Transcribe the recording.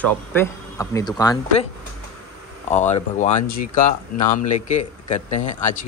Shop पे, अपनी दुकान पे, और भगवान जी का नाम लेके करते हैं आज की।